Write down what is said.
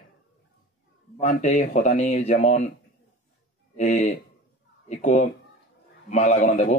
Bhante hodani jemon ei ikko mala gona debo.